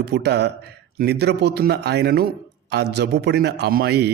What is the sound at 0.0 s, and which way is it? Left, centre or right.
A man's voice, right.